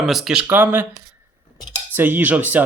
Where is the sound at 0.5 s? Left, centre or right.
Right.